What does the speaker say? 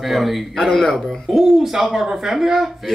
Family. I don't know, bro. Ooh, South Park or Family Guy?